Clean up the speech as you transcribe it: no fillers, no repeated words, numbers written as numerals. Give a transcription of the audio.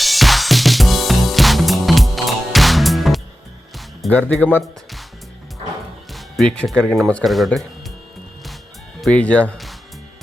ಗರ್ದಿಗಮತ್ ವೀಕ್ಷಕರಿಗೆ ನಮಸ್ಕಾರಗಳು ರೀ. ಪೇಜ.